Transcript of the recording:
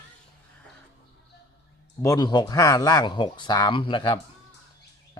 บน65ล่าง63นะครับ